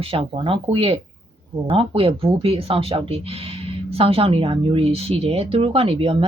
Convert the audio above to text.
ရှောက်ပေါ့နော်ကိုယ့်ရဲ့ဟိုနော်ကိုယ့်ရဲ့ဘိုးဘေးအစောင့်အရှောက်တွေစောင့်ရှောက်နေတာမျိုးတွေရှိတယ်သူတို့ကနေပြီးတော့။